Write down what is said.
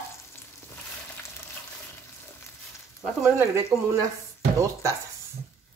Más o menos le agregué como unas 2 tazas.